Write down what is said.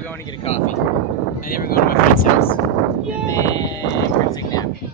We're going to get a coffee, and then we're going to my friend's house. And then we're going to take a nap.